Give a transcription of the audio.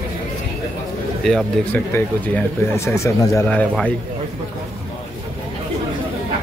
ये आप देख सकते हैं कुछ यहाँ पे ऐसा ऐसा नज़ारा है भाई।